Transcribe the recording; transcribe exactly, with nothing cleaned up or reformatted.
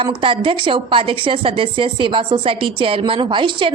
मुक्त अध्यक्ष, उपाध्यक्ष, सदस्य, सेवा society chairman, vice chairman.